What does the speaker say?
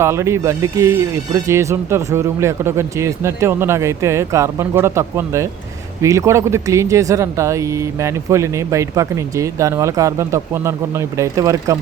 Already ఈ బండికి ఎప్పుడు చేసి ఉంటారు షోరూంలో ఎక్కడో కానీ చేసినట్టే ఉంది నాకైతే. కార్బన్ కూడా తక్కువ ఉంది. వీళ్ళు కూడా కొద్దిగా క్లీన్ చేశారంట ఈ మ్యానిఫోల్డ్ని బయట పక్క నుంచి, దానివల్ల కార్బన్ తక్కువ ఉంది అనుకుంటున్నాను. ఇప్పుడైతే వర్క్.